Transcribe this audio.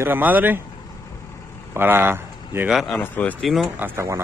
Sierra Madre para llegar a nuestro destino hasta Guanajuato.